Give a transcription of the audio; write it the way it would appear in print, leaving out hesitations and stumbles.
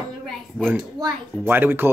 Rice. It's white. Why do we call